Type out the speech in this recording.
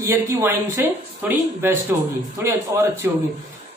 Year की wine से थोड़ी बेस्ट होगी, थोड़ी और अच्छी होगी।